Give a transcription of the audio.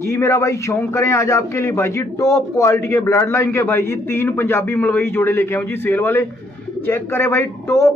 जी मेरा भाई शौक करें आज आपके लिए भाई जी टॉप क्वालिटी के ब्लड लाइन के भाई जी 3 पंजाबी मलवई जोड़े लेके आऊँ जी सेल वाले। चेक करें भाई टॉप।